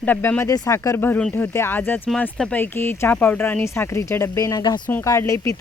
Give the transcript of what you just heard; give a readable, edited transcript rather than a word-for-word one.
डब्यामध्ये साखर भरून ठेवते. आजच मस्तपैकी चहा पावडर आणि साखरेचे डबे ना घासून काढले.